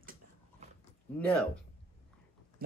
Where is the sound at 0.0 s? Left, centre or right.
Right.